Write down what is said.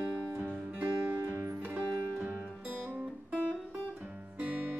(no speech)